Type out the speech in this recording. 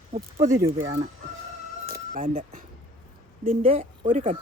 30 രൂപയാണ് പ്ലാന്റ്. ഇതിന്റെ ഒരു.